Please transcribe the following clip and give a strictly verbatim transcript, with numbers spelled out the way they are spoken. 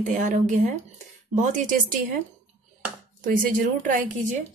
तैयार हो गया है। बहुत ही टेस्टी है, तो इसे ज़रूर ट्राई कीजिए।